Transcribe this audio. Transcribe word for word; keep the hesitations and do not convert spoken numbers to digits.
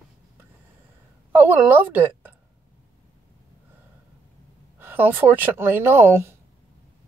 I would have loved it. Unfortunately, no.